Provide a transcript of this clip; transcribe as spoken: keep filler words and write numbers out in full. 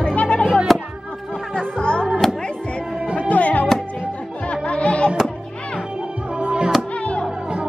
看那个有他的手很危险。对啊，我也觉得。